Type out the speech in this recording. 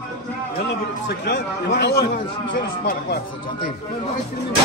يلا أبو سجاد. مالك مالك سجاد. طيب.